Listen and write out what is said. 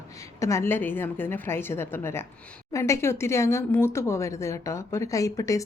ഇട്ട് നല്ല രീതിയിൽ നമുക്കിതിനെ ഫ്രൈ ചെയ്തെടുത്തോണ്ട് വരാം. വെണ്ടയ്ക്ക ഒത്തിരി അങ്ങ് മൂത്ത് പോവരുത് കേട്ടോ. അപ്പോൾ ഒരു കയ്പ്പ് ടേസ്റ്റ്.